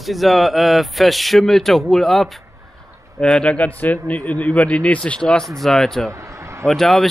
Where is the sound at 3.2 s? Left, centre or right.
Left.